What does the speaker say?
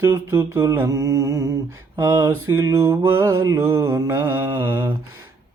స్తుతులన్ ఆ సిలువలోన.